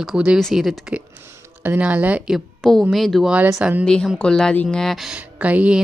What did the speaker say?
உதவி செய்கிறதுக்கு. அதனால் எப்போவுமே துவால சந்தேகம் கொள்ளாதீங்க. கையே.